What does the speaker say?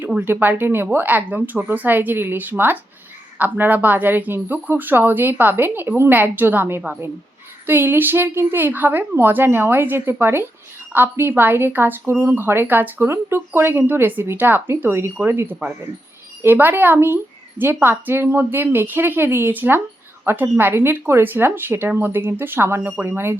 উল্টে পাল্টে নেব। একদম ছোট সাইজের ইলিশ মাছ আপনারা বাজারে কিন্তু খুব সহজেই পাবেন এবং ন্যায্য দামে পাবেন। তো ইলিশের কিন্তু এইভাবে মজা নেওয়াই যেতে পারে। আপনি বাইরে কাজ করুন, ঘরে কাজ করুন, টুক করে কিন্তু রেসিপিটা আপনি তৈরি করে দিতে পারবেন। এবারে আমি যে পাত্রের মধ্যে মেখে রেখে দিয়েছিলাম, অর্থাৎ ম্যারিনেট করেছিলাম, সেটার মধ্যে কিন্তু সামান্য পরিমাণে।